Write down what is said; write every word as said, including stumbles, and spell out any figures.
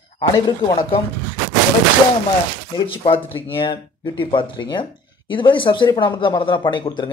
அனைவருக்கும் வணக்கம். தொடர்ச்சியாக நம்ம நிகழ்ச்சி பார்த்துட்ருக்கீங்க, யூடியூப் பார்த்துட்ருக்கீங்க. இதுவரை சப்ஸ்கிரைப் பண்ணாமல் இருந்தால் மறந்துடாம பண்ணி கொடுத்துருங்க.